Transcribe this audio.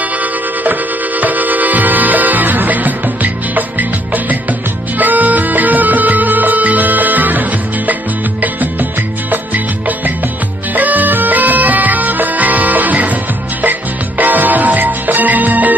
(no speech)